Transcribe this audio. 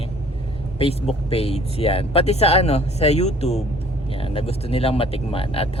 Facebook page yan. Pati sa ano, sa YouTube yan, na gusto nilang matikman. At